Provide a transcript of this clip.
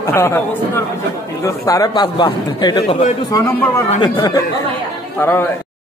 এইটো 5.5 বাৰ। এইটো 6 নম্বৰ বাৰ ৰানিং চলি আছে। Aro.